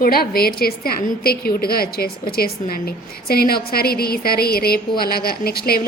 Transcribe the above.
కూడా వేర్ చేస్తే అంతే క్యూట్గా వచ్చేస్తుందండి. సో నేను ఒకసారి ఇది ఈసారి రేపు అలాగా నెక్స్ట్ లైవ్లో.